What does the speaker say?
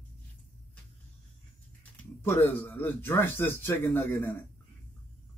Let's drench this chicken nugget in it.